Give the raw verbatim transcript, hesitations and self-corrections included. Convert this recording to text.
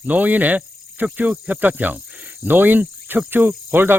노인의 척추 협착증, 노인 척추 골다.